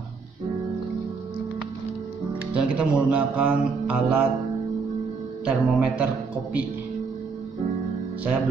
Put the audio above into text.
Dan kita menggunakan alat termometer kopi. Saya